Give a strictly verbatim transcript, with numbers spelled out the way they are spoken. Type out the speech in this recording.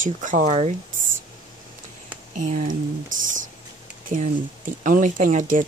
Two cards. And then the only thing I did